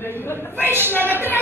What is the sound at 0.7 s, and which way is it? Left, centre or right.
Speech, right.